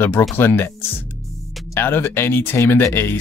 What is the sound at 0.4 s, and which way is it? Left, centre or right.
Speech, left.